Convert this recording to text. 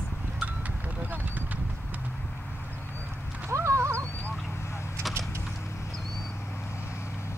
Go, go, go. Ah!